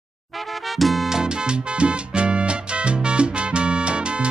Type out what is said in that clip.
(no speech)